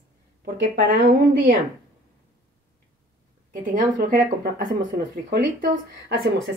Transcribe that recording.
Porque para un día que tengamos flojera, hacemos unos frijolitos, hacemos.